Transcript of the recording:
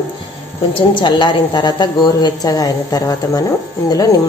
కొంచెం చల్లారిన తర్వాత, గోరువెచ్చగా అయిన తర్వాత మనం ఇందులో నిమ్మ